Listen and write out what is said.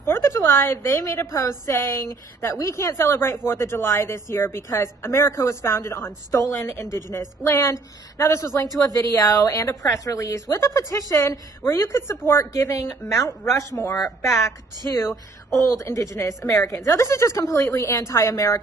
4th of July, they made a post saying that we can't celebrate 4th of July this year because America was founded on stolen indigenous land. Now, this was linked to a video and a press release with a petition where you could support giving Mount Rushmore back to old indigenous Americans. Now, this is just completely anti-American.